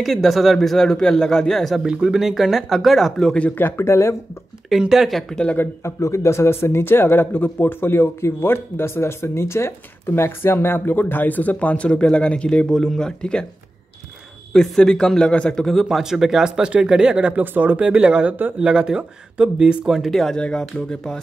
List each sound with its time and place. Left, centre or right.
0.0 s speech: centre
1.9 s speech: centre
3.4 s speech: left
4.6 s speech: centre
5.6 s speech: left; by 13.5 s centre
14.5 s a man's voice: centre
15.7 s speech: centre